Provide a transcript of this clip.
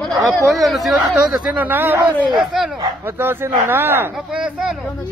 Apoyo, si no te estamos haciendo nada, vos. No estamos haciendo nada. No puede solo.